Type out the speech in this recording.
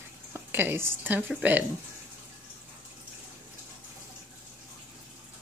Okay, it's time for bed.